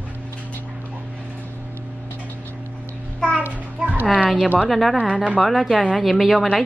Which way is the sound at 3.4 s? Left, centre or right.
Right.